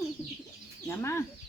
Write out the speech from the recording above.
อย่ามา